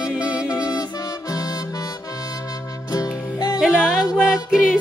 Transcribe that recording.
El agua.